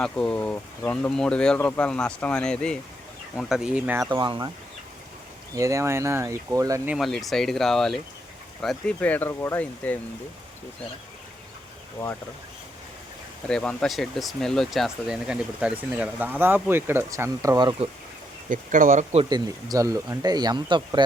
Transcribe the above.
నాకు 2-3 వేల రూపాయల నష్టం అనేది ఉంటుంది ఈ మేత వలన. ఏదేమైనా ఈ కోళ్ళన్నీ మళ్ళీ ఇటు సైడ్కి రావాలి. ప్రతి పేటర్ కూడా ఇంతే ఉంది చూసారా వాటర్. రేపంతా షెడ్ స్మెల్ వచ్చేస్తుంది, ఎందుకంటే ఇప్పుడు తడిసింది కదా. దాదాపు ఇక్కడ సెంటర్ వరకు ఇక్కడ వరకు కొట్టింది జల్లు. అంటే ఎంత.